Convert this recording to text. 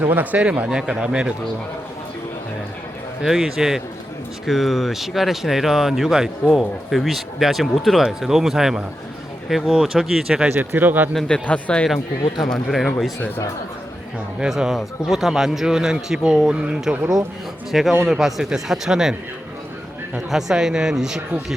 워낙 세일을 많이 하니까 라메르도. 예. 여기 이제 그 시가렛이나 이런 유가 있고, 내가 지금 못 들어가 있어요. 너무 사람이 많아. 그리고 저기 제가 이제 들어갔는데 닷사이랑 구보타 만주랑 이런 거 있어요 다. 그래서 구보타 만주는 기본적으로 제가 오늘 봤을 때 4,000엔, 닷사이는 29